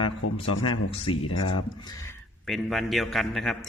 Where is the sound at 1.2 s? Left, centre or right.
Left.